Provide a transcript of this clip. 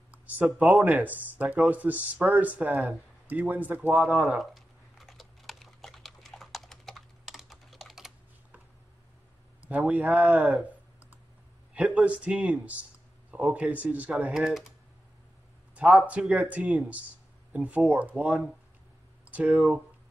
Sabonis. That goes to Spurs fan. He wins the quad auto. Then we have hitless teams. So OKC just got a hit. Top two get teams in four. 1, 2.